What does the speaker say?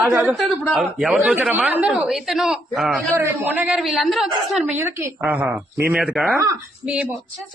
ఎవరు చూసారమ్మా? అందరూ ఇతను మోనా గారు వీళ్ళందరూ వచ్చేస్తున్నారు మీదకి. ఆహా, మీ మీదకా? మేము వచ్చేసి.